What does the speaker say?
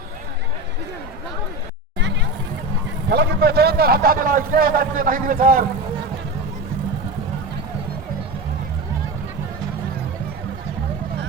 খেলা কিন্তু চমৎকার, হাতে হাতে লড়াই, কেউ দায়িত্বে নাহি দিবে স্যার।